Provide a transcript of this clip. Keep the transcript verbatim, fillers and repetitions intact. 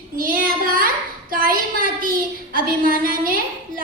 निळ्या भान काळी माती अभिमानाने.